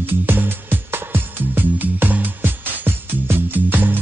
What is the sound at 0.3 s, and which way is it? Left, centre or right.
Music, right.